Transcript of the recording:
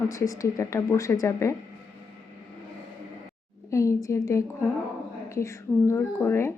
হচ্ছে স্টিকারটা বসে যাবে। এই যে দেখুন কি সুন্দর করে।